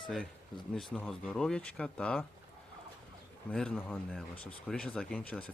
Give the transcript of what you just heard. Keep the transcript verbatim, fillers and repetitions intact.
Все, міцного здоров'ячка та мирного неба, щоб скоріше закінчилася.